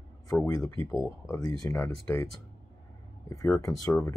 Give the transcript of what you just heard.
for we the people of these United States. If you're a conservative,